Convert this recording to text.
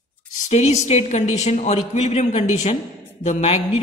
Steady state condition or equilibrium condition, the magnitude.